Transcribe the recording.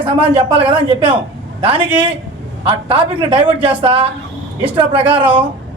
సమాధానం చెప్పాలి కదా అని చెప్పాము. దానికి ఆ టాపిక్ని డైవర్ట్ చేస్తా ఇష్ట ప్రకారం.